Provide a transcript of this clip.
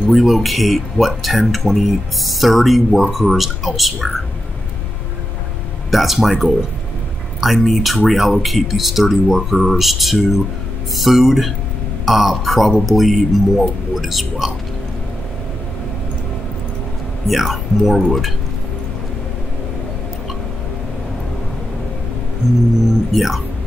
Relocate, what, 10, 20, 30 workers elsewhere. That's my goal. I need to reallocate these 30 workers to food, probably more wood as well. Yeah, more wood. Yeah.